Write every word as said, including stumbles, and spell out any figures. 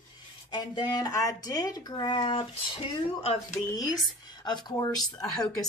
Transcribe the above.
And then I did grab two of these. Of course, a Hocus.